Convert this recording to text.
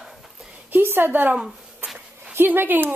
He said that he's making